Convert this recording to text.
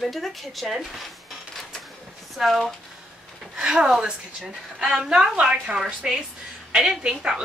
Into the kitchen. So, oh, this kitchen. Not a lot of counter space. I didn't think that was